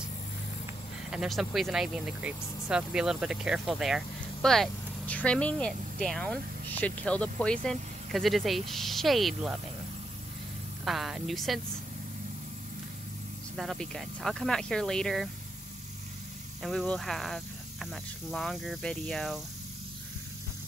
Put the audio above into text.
And there's some poison ivy in the grapes, so I have to be a little bit careful there. But trimming it down should kill the poison because it is a shade-loving nuisance. So that'll be good. So I'll come out here later and we will have a much longer video.